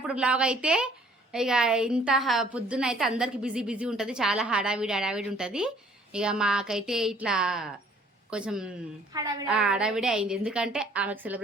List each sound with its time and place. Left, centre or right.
0.1 s a woman's voice: centre